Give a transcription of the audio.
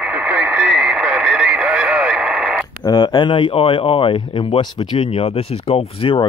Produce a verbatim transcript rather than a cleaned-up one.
Uh, N A I I in West Virginia. This is Golf Zero.